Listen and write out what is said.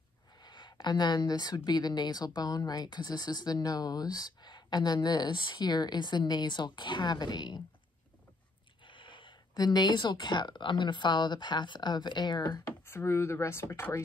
And then this would be the nasal bone, right? Because this is the nose. And then this here is the nasal cavity. The nasal cap, I'm going to follow the path of air through the respiratory